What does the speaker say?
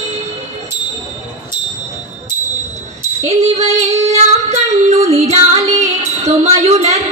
എന്നിവയെല്ലാം കണ്ണു നിരാലേ തൊമയുണർ.